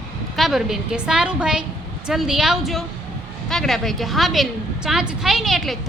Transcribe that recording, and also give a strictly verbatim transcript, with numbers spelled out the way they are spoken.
કાબરબેન કે સારું ભાઈ, જલ્દી આવજો. કાગડાભાઈ કે હા બેન, ચાંચ થાય ને એટલે.